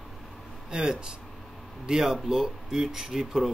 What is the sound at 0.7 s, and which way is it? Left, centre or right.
Speech, centre.